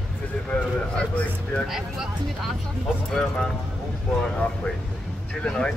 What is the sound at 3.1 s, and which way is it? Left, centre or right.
Speech, centre.